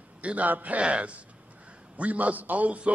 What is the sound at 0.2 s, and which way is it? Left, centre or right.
A man's voice, right.